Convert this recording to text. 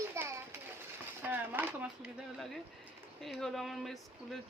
হ্যাঁ মা, তোমার সুবিধা লাগে। এই হলো আমার মেয়ের স্কুলের।